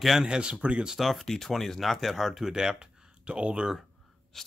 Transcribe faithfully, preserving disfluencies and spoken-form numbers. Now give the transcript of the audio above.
Again, has some pretty good stuff. D twenty is not that hard to adapt to older